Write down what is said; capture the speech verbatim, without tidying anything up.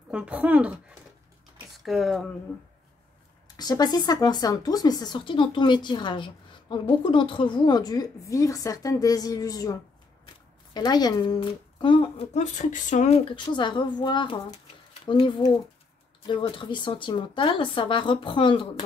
Comprendre. Parce que, je ne sais pas si ça concerne tous, mais c'est sorti dans tous mes tirages. Donc, beaucoup d'entre vous ont dû vivre certaines désillusions. Et là, il y a une construction ou quelque chose à revoir au niveau de votre vie sentimentale. Ça va reprendre.